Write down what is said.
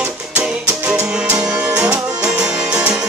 Thing.